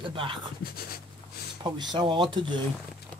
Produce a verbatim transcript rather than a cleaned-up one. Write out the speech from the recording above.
The back. It's probably so hard to do.